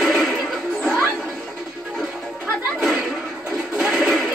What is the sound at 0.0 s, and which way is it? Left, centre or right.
Music, centre.